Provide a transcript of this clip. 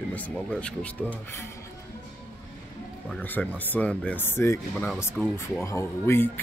Give me some electrical stuff. Like I said, my son been sick. He been out of school for a whole week.